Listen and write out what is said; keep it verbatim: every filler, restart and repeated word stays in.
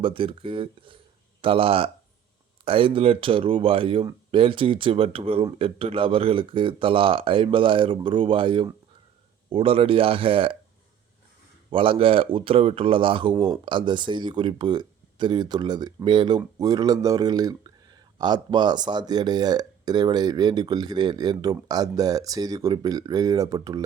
குடும்பத்திற்கு தலா ஐந்து லட்சம் ரூபாயும், மேல் சிகிச்சை பெற்று வரும் எட்டு நபர்களுக்கு தலா ஐம்பதாயிரம் ரூபாயும் உடனடியாக வழங்க உத்தரவிட்டுள்ளதாகவும் அந்த செய்திக்குறிப்பு தெரிவித்துள்ளது. மேலும் உயிரிழந்தவர்களின் ஆத்மா சாந்தியடைய இறைவனை வேண்டிக் கொள்கிறேன் என்றும் அந்த செய்திக்குறிப்பில் வெளியிடப்பட்டுள்ளது.